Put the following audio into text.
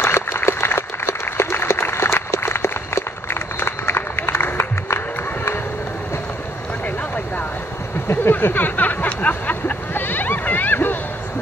Okay, not like that.